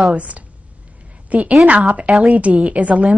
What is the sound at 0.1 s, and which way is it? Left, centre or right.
A woman's voice, right.